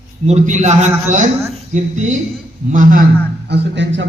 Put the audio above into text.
मूर्ती लहान पण कीर्ती महान असं त्यांच्या.